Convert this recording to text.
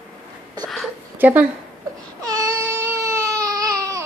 食饭。